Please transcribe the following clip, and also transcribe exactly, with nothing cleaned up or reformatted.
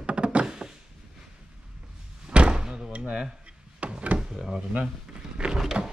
Another one there. A bit harder now.